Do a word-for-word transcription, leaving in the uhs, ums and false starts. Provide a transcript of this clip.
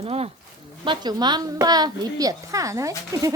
Nó ba chủ má ba lý biệt thả đấy.